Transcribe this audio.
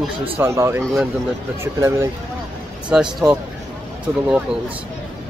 Because we was talking about England and the trip and everything. It's nice to talk to the locals.